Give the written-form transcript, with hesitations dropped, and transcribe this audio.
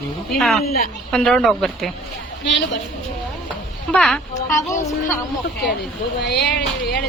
ಹಾ, ಒಂದ್ ರೌಂಡ್ ಹೋಗಿ ಬರ್ತೀವಿ ಬಾ. ಕೇಳಿದ್ದು.